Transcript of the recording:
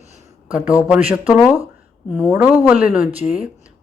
కఠోపనిషత్తులో మూడవ వల్లి నుంచి.